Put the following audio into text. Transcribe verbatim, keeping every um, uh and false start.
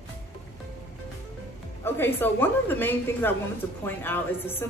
Okay, so one of the main things I wanted to point out is the